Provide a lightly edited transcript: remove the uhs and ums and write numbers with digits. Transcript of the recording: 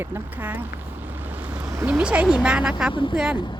น้ำค้าง นี่ไม่ใช่หิมะนะคะเพื่อนๆ